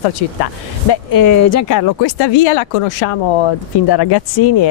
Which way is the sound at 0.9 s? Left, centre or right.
Left.